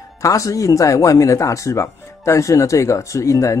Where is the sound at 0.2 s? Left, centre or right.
Left.